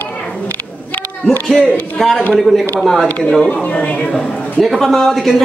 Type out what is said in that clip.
मुख्य कारक भनेको नेकपा माओवादी केन्द्र हो। नेकपा माओवादी केन्द्र।